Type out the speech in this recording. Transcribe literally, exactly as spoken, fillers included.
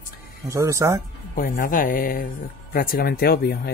¿Nosotros, Isaac? Pues nada, es prácticamente obvio.